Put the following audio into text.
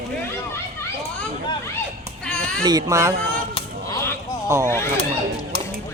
ดีดมา ออกครับมา